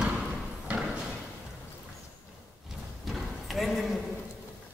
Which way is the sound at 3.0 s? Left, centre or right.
Centre.